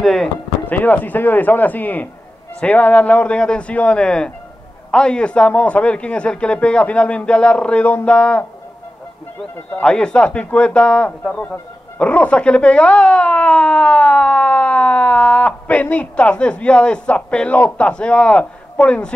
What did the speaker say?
Señoras y señores, ahora sí se va a dar la orden, atención. Ahí está, vamos a ver quién es el que le pega finalmente a la redonda. Ahí está Azpilcueta. Está Rosas. Rosas que le pega. ¡Ah! Penitas desviada esa pelota, se va por encima.